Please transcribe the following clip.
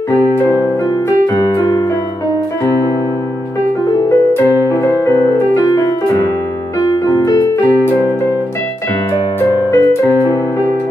(no speech)